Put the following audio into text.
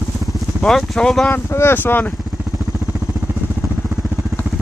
Folks, hold on for this one.